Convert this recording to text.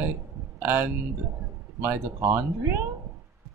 And mitochondria?